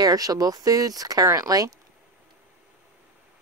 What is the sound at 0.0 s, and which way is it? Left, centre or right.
Speech, right.